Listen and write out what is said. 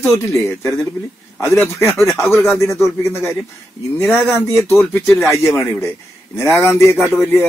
തോറ്റില്ലേ തെരഞ്ഞെടുപ്പിൽ? അതിലപ്പോഴാണ് രാഹുൽ ഗാന്ധിനെ തോൽപ്പിക്കുന്ന കാര്യം. ഇന്ദിരാഗാന്ധിയെ തോൽപ്പിച്ചൊരു രാജ്യമാണ് ഇവിടെ. ഇന്ദിരാഗാന്ധിയെക്കാട്ട് വലിയ